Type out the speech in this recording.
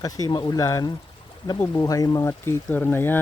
Kasi maulan, nabubuhay yung mga ticker na yan.